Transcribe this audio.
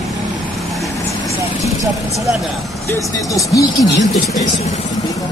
Salchicha venezolana desde 2.500 pesos.